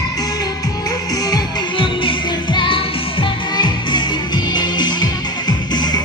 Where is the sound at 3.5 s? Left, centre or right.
Left.